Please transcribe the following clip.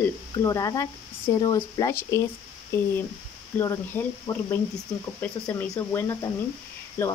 Clorada Zero Splash es cloro en gel por 25 pesos, se me hizo bueno también. Lo